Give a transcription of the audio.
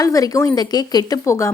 வரைக்கும் இந்த கேக் கெட்டு போகாமல்.